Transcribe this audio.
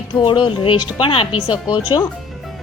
થોડો રેસ્ટ પણ આપી શકો છો.